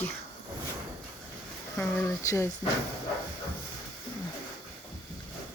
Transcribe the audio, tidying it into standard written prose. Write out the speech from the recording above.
Величезні.